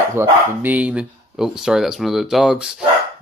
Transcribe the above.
To work out the mean. Oh, sorry, that's one of the dogs.